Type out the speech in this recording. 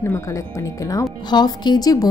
நம்ம கலெக்ட் பண்ணிக்கலாம். Half KG.